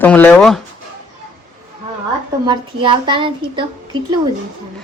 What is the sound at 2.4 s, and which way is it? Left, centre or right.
A woman's voice, centre.